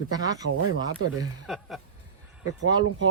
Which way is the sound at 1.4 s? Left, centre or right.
Centre.